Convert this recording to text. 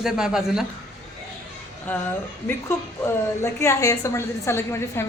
माझ्या बाजूला. मी खूप लकी आहे असं म्हटलं तरी चालेल की माझी फॅमिली.